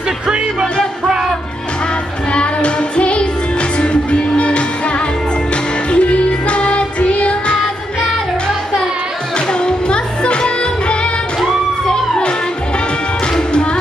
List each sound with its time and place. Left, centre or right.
2.3 s music: left
5.9 s music: left
9.5 s music: left